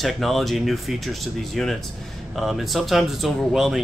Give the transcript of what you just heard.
Technology and new features to these units. And sometimes it's overwhelming.